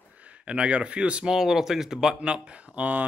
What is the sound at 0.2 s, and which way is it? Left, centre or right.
Speech, centre.